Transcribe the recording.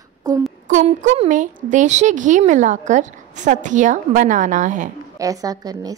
कुमकुम में देशी घी मिलाकर सथिया बनाना है। ऐसा करने।